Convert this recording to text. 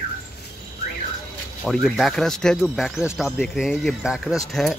और ये बैकरेस्ट है, जो बैकरेस्ट आप देख रहे हैं ये बैकरेस्ट है।